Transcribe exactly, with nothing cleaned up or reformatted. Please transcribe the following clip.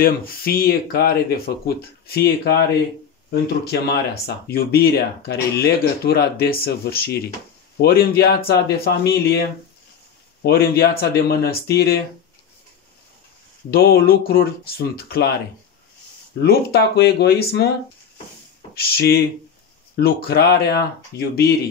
Avem fiecare de făcut, fiecare într-o chemarea sa, iubirea care e legătura desăvârșirii. Ori în viața de familie, ori în viața de mănăstire, două lucruri sunt clare. Lupta cu egoismul și lucrarea iubirii.